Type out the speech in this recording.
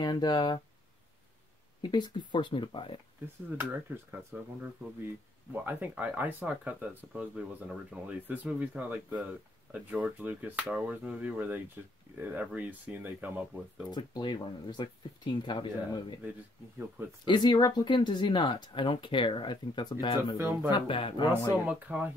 And he basically forced me to buy it. This is a director's cut, so I wonder if it'll be... Well, I think I saw a cut that supposedly was an original release. This movie's kind of like a George Lucas Star Wars movie where they just, every scene they come up with, it's like Blade Runner. There's like 15 copies of the movie. They just, he'll put stuff. Is he a replicant? Is he not? I don't care. I think that's a bad movie. It's a film by It's not bad, Russell Mulcahy.